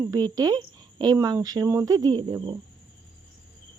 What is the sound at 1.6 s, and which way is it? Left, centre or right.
Speech, right.